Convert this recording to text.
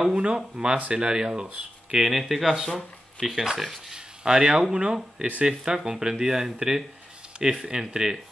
1 más el área 2, que en este caso, fíjense, área 1 es esta, comprendida entre